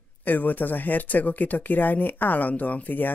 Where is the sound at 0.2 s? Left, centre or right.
Left.